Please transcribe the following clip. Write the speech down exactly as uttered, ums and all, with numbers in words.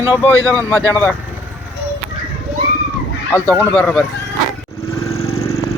ಇನ್ನೊಬ್ಬ ಇದಾನ ಮಧ್ಯಾಹ್ನದಾಗ, ಅಲ್ಲಿ ತೊಗೊಂಡು ಬರ್ರಿ ಬರ್ರಿ.